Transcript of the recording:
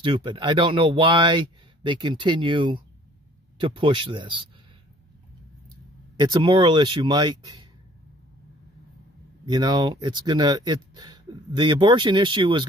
Stupid. I don't know why they continue to push this. It's a moral issue, Mike. You know, the abortion issue is